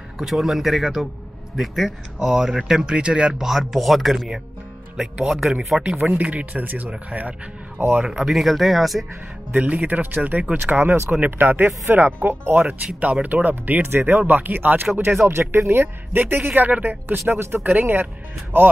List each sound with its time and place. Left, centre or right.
0.2 s speech: centre
2.8 s speech: centre
5.8 s speech: right
8.0 s speech: centre
9.5 s speech: right
13.0 s speech: right
15.2 s speech: right
17.3 s speech: centre
17.6 s speech: right